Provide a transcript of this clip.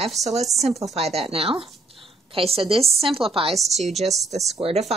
So let's simplify that now. Okay, so this simplifies to just the square root of